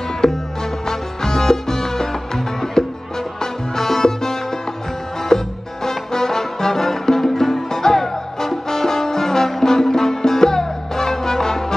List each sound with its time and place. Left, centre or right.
0.2 s music: left
3.7 s salsa music: centre
5.3 s music: centre